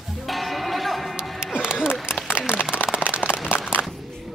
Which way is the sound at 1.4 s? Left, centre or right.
Right.